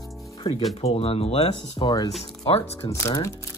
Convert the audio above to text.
Pretty good pull nonetheless as far as art's concerned.